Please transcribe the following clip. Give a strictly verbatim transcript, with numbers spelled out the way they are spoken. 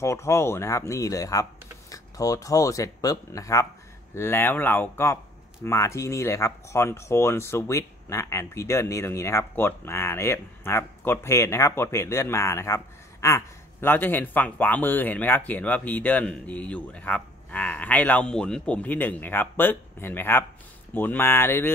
Throttle นะครับ นี่เลยครับ Throttle เสร็จปุ๊บนะครับ แล้วเราก็มาที่นี่เลยครับ Control Switch นะ and Pedal นี่ตรงนี้นะครับ กดมานี่นะครับ กดเพจนะครับ กดเพจเลื่อนมานะครับ อ่ะ เราจะเห็นฝั่งขวามือเห็นไหมครับ เขียนว่า Pedal อยู่นะครับ อ่า ให้เราหมุนปุ่มที่หนึ่งนะครับ ปึ๊ก เห็นไหมครับ หมุนมาเรื่อยๆ